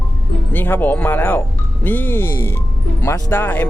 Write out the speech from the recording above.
นี่ครับผมมาแล้ว นี่ Mazda.